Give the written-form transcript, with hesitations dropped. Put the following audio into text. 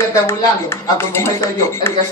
Te burlando, a tu mujer soy yo, el que